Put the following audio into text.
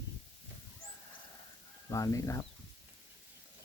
ประมาณนี้นะครับ